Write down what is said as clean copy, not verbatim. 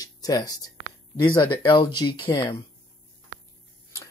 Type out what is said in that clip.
Test. These are the LG Cam.